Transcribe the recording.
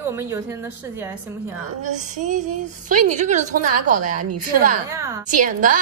我们有钱人的世界，行不行啊？那行行行，所以你这个是从哪搞的呀？你吃的？捡的呀。捡的。